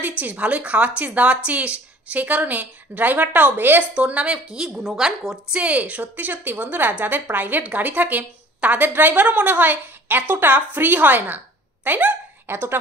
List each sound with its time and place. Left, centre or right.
0.2 s a woman's voice: right
3.9 s a woman's voice: centre
5.5 s a woman's voice: right
12.4 s a woman's voice: right